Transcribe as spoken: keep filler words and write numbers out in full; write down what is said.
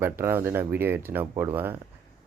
பெட்டராக வந்து நான் வீடியோ எடுத்து நான் போடுவேன்.